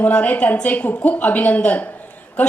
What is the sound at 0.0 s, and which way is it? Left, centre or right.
A woman's voice, left.